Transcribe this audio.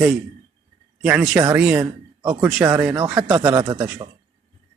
يعني شهرين أو كل شهرين أو حتى 3 أشهر.